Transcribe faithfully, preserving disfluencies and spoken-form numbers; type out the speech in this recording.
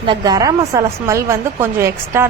இந்த கரம் மசாலா ஸ்மெல் வந்து கொஞ்சம் எக்ஸ்ட்ரா.